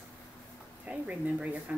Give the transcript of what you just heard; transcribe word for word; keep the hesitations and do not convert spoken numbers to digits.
Okay, remember your